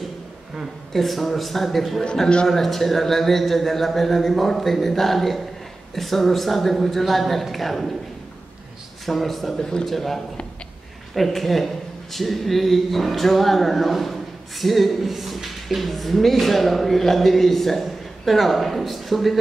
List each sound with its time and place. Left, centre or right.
0.9 s a woman's voice: centre
9.0 s a woman's voice: centre
9.6 s a man's voice: centre
9.8 s a woman's voice: centre